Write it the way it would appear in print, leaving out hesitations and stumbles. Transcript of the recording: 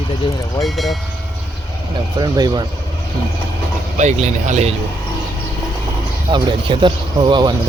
સીધા જઈને વાડી તરફ અને પ્રવીણભાઈ પણ બાઈક લઈને હાલે. જુઓ, આપણે ખેતર વાવવાના.